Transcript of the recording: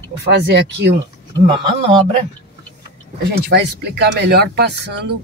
Vou fazer aqui uma manobra. A gente vai explicar melhor passando.